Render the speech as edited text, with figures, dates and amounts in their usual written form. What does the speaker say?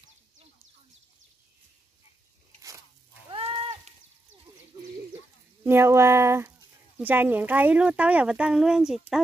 Niam ua ntsais niam nqa ib lub taub yom, puas tau lub ntsis tawg.